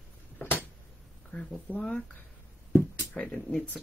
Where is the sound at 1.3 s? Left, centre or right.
Centre.